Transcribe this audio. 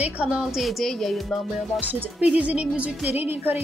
Kanal D'de yayınlanmaya başladı. Ve dizinin müzikleri Nil.